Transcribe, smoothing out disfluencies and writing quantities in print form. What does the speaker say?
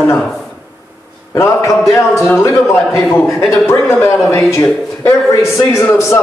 Enough. And I've come down to deliver my people and to bring them out of Egypt. Every season of suffering.